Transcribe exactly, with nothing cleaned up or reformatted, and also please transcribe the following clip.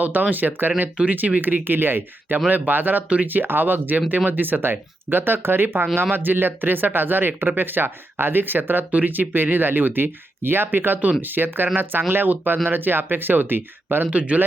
बहुतांश शेतकऱ्यांनी तुरीची विक्री केली आहे. त्यामुळे बाजारात तुरीची आवक जेमतेमच दिसत आहे. गत खरीप हंगामात जिल्ह्यात त्रेसष्ट हजार हेक्टरपेक्षा अधिक क्षेत्रात तुरीची पेरणी झाली होती. या पिकातून शेतकऱ्यांना चांगल्या उत्पादनाची अपेक्षा होती, परंतु जुलै.